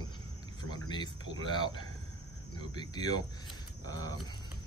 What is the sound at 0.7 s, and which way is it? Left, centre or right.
Speech, centre.